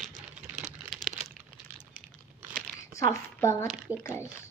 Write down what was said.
Soft banget ya guys.